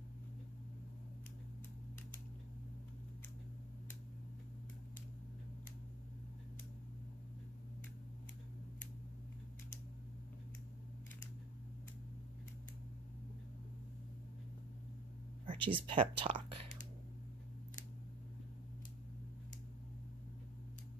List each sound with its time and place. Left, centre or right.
15.4 s speech: right